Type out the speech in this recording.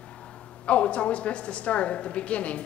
Oh, it's always best to start at the beginning.